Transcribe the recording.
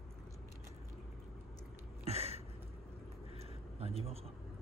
많이 먹어.